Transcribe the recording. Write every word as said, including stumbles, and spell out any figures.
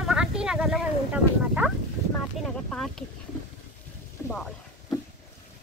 మారుతి నగర్లో మేము ఉంటాం అనమాట. మారుతి నగర్ పార్క్ ఇది బాగుంది.